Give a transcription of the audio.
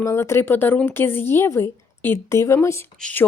Мала три подарунки з Єви і дивимось, що.